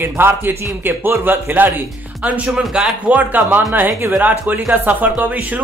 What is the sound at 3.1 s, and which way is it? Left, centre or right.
Speech, right.